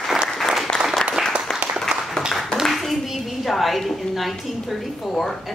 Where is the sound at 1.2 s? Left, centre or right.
Centre.